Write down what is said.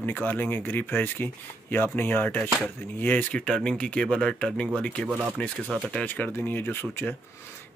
निकालेंगे, ग्रिप है इसकी, ये आपने यहाँ अटैच कर देनी है। ये इसकी टर्निंग की केबल है, टर्निंग वाली केबल आपने इसके साथ अटैच कर देनी है जो स्विच है।